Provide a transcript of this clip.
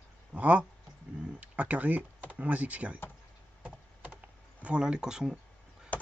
On aura a carré moins x carré. Voilà l'équation.